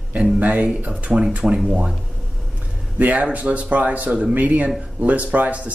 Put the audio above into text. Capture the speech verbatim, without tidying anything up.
in May of twenty twenty-one. The average list price, or the median list price to